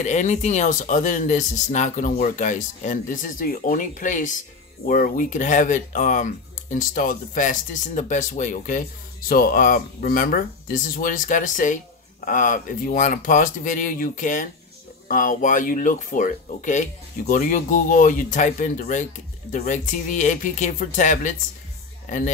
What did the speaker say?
Anything else other than this is not gonna work, guys. And this is the only place where we could have it installed the fastest and the best way, okay? So remember, this is what it's got to say. If you want to pause the video, you can while you look for it, okay? You go to your Google, you type in DirecTV APK for tablets, and